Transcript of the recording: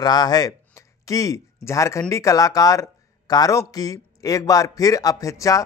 रहा है कि झारखंडी कलाकारों की एक बार फिर अपेक्षा।